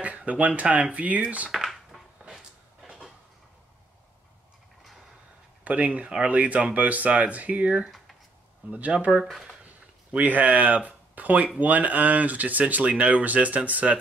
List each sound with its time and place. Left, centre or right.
0.0 s a sound: right
0.6 s speech: right
1.5 s speech: centre
5.6 s speech: right
6.0 s speech: right
6.3 s speech: right
8.9 s speech: right
10.1 s speech: right
12.8 s speech: right